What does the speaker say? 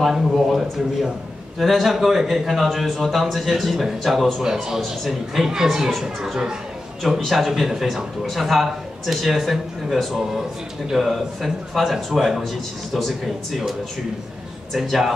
Climbing wall at the rear. 对，那像各位也可以看到，就是说，当这些基本的架构出来之后，其实你可以客制的选择就一下就变得非常多。像它这些分那个所那个分发展出来的东西，其实都是可以自由的去增加。